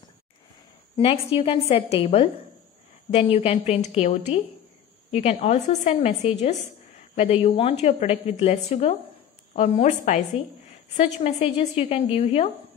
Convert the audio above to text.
Next, you can set table. Then you can print KOT. You can also send messages whether you want your product with less sugar or more spicy. Such messages you can give here.